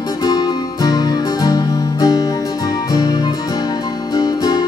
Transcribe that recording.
(no speech)